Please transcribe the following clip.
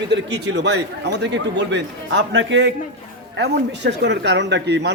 ভিতরে কি ছিল ভাই, আমাদেরকে একটু বলবেন। আপনাকে এমন বিশ্বাস করার কারণটা কি?